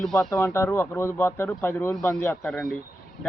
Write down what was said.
పోతామంటారు, ఒక రోజు పోతారు, 10 రోజులు బంద్ చేస్తారండి.